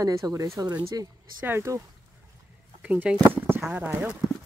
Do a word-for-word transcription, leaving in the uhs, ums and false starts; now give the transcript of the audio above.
안에서 그래서 그런지 씨알도 굉장히 작아요.